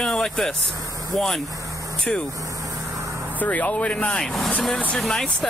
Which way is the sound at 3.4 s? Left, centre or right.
Left.